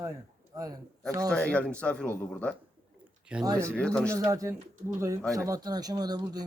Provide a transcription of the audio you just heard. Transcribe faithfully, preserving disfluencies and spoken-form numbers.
Aynen. Aynen. Sağ Hem Kütahya'ya olsun. geldi, misafir oldu burada. Kendi Aynen. Bugün de Vesileyle tanıştık. zaten buradayım. Aynen. Sabahtan akşama da buradayım.